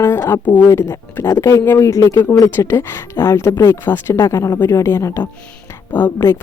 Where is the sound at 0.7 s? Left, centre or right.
Left.